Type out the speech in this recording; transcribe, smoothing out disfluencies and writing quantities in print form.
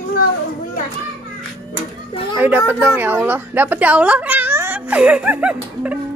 Ayo dapet dong ya Allah. Dapet ya Allah.